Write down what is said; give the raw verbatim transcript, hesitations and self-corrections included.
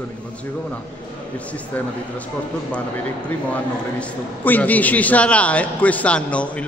In Consiglio Comunale il sistema di trasporto urbano per il primo anno previsto. Quindi ci sarà quest'anno il